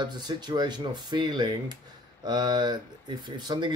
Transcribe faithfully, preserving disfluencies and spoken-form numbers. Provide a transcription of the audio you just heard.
A situation or feeling. Uh, if, if something